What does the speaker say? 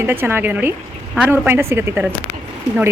ಚೆನ್ನಾಗಿದೆ ನೋಡಿ. 600 ರೂಪಾಯಿಂದ ಸಿಗುತ್ತೆ ಈ ಥರದ್ದು. ಇದು ನೋಡಿ.